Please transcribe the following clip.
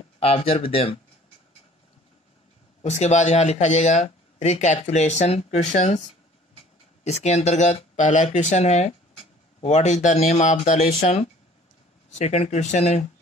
Observe them. उसके बाद यहाँ लिखा जाएगा रिकैप्चुलेशन क्वेश्चंस। इसके अंतर्गत पहला क्वेश्चन है what is the name of the lesson. Second question है।